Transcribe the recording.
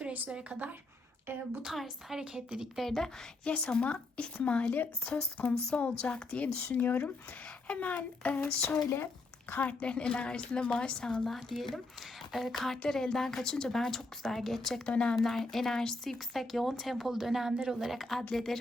Süreçlere kadar bu tarz hareketlilikleri de yaşama ihtimali söz konusu olacak diye düşünüyorum. Hemen şöyle kartların enerjisine maşallah diyelim. Kartlar elden kaçınca ben çok güzel geçecek dönemler, enerjisi yüksek, yoğun tempolu dönemler olarak adlederim.